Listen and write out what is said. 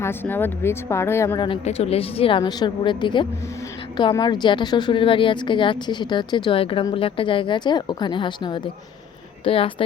Hasnabad bridge পার হয়ে আমরা অনেকটাই চলে এসেছি রামেশ্বরপুরের দিকে। তো আমার জ্যাঠা শ্বশুরের বাড়ি আজকে যাচ্ছি, সেটা হচ্ছে জয়গ্রাম বলে একটা জায়গা আছে ওখানে হাসনাবাদে। তো এই রাস্তায়।